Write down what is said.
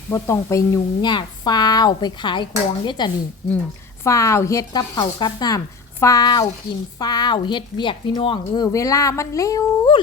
บ่ต้องไปยุ่งยากฟ้าวไปขายของเด้อจ้ะนี่ ฟ้าวเฮ็ดกับข้าวกับน้ำฟ้าวกินฟ้าวเฮ็ดเวียกพี่น้องเวลามันเร็ว